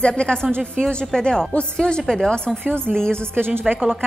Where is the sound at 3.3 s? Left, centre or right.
Right.